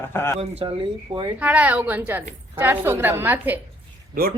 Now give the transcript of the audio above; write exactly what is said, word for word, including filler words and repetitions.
ઓગણચાલીસ પોઈન્ટ સાડા ઓગણચાલીસ, ચારસો ગ્રામ માથે. દોઢ.